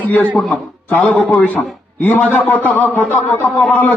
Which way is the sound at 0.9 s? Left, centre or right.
Left.